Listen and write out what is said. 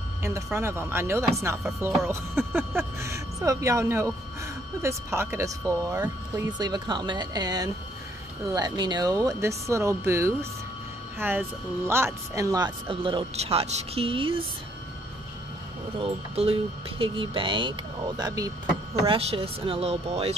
in the front of them. I know that's not for floral. So if y'all know what this pocket is for, please leave a comment and let me know. This little booth has lots and lots of little tchotchkes. Little blue piggy bank. Oh, that'd be precious in a little boy's